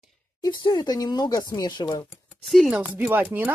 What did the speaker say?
И все это немного смешиваю. Сильно взбивать не надо.